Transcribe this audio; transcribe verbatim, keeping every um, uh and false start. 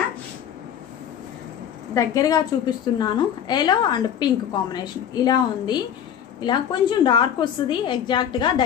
దగ్గరగా చూపిస్తున్నాను. Yellow and pink combination ఇలా ఉంది. ఇలా కొంచెం డార్క్ వస్తుంది ఎగ్జాక్ట్గా.